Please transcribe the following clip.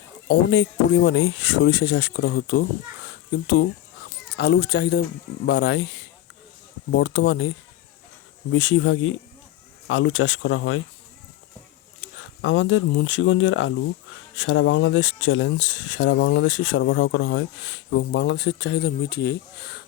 অনেক পরিমাণে সরিষা চাষ করা হতো, কিন্তু আলুর চাহিদা বাড়ায় বর্তমানে বেশিরভাগই আলু চাষ করা হয়। আমাদের মুন্সিগঞ্জের আলু সারা বাংলাদেশ চ্যালেঞ্জ, সারা বাংলাদেশে সরবরাহ করা হয় এবং বাংলাদেশের চাহিদা মিটিয়ে।